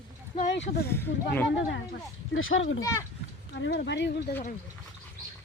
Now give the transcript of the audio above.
না, এই সাথে যাই, পুরো বারান্দা যায়, এটা সরকার আর আমার বাড়ি বলতে পারবো।